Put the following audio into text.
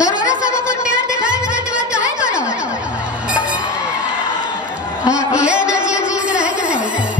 तोरा सब अपन प्यार दिखाए में धन्यवाद काहे करो। हां, ये एनर्जी जीवन में रहे के चाही।